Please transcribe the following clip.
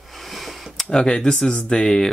Okay, this is the